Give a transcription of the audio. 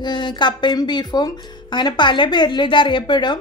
കപ്പയും ബീഫും അങ്ങനെ പല പേരിൽ ഇതറിയപ്പെടും.